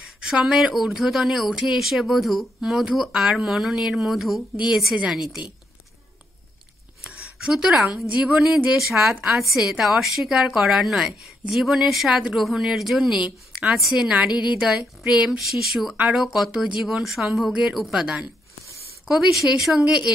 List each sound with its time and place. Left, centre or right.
0.2 s speech: centre
7.0 s a sound: centre
8.2 s speech: centre